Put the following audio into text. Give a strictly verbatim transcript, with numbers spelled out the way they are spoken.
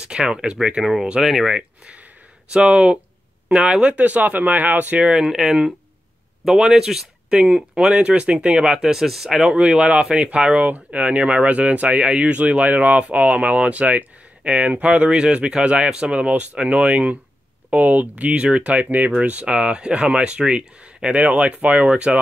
Count as breaking the rules at any rate. So now I lit this off at my house here, and, and the one interesting one interesting thing about this is I don't really light off any pyro uh, near my residence. I, I usually light it off all on my launch site, and part of the reason is because I have some of the most annoying old geezer type neighbors uh, on my street, and they don't like fireworks at all.